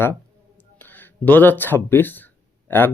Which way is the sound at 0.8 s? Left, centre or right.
Left.